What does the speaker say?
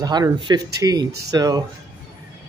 115, so.